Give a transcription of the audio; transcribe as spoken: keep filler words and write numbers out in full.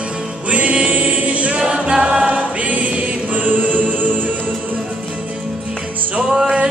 We shall not be moved. Sword.